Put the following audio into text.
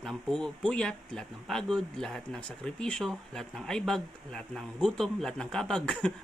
Ng puyat, lahat ng pagod, lahat ng sakripisyo, lahat ng aibag, lahat ng gutom, lahat ng kabag.